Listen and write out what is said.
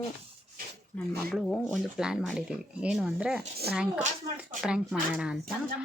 ನನ್ನ ಮಗಳು ಒಂದು ಪ್ಲ್ಯಾನ್ ಮಾಡಿದ್ದೀವಿ. ಏನು ಅಂದರೆ ಪ್ರ್ಯಾಂಕ್ ಮಾಡೋಣ ಅಂತ.